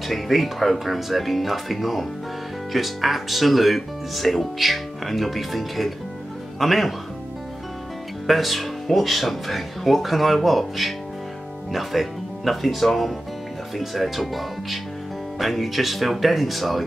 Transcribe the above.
TV programs, there'll be nothing on. Just absolute zilch. And you'll be thinking, I'm ill. Let's watch something. What can I watch? Nothing. Nothing's on. Nothing's there to watch. And you just feel dead inside.